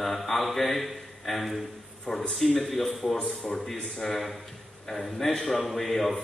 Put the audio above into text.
algae, and for the symmetry, of course, for this natural way of